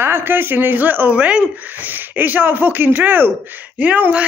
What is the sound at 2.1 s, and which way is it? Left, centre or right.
Speech, right.